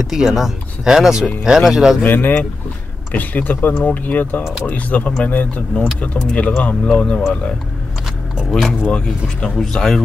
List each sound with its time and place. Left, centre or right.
0.0 s speech: centre
2.0 s speech: left
8.5 s speech: centre